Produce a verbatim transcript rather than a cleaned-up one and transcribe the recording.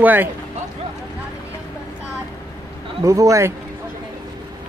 Away. Move away.